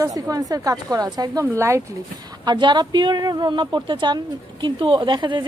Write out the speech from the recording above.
সিকোয়েন্সের কাজ করা আছে একদম লাইটলি। আর যারা পিওরের ওড়না পরতে চান, কিন্তু দেখা যায় যে।